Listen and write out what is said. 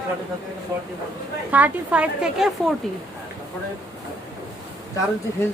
35 থেকে 40। 35 থেকে 40। তারপরে 4 ইঞ্চি।